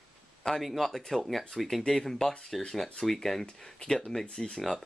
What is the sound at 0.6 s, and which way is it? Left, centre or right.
Speech, centre.